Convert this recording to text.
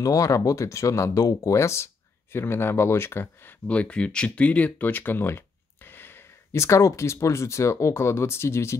Но работает все на DokeOS, фирменная оболочка Blackview 4.0. Из коробки используется около 29